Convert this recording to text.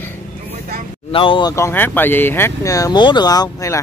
Đâu con hát bài gì, hát múa được không? Hay là?